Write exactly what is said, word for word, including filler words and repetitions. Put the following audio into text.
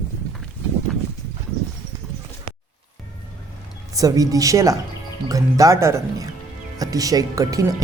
चवी दिशेला घनदाट अरण्य, अतिशय कठीण.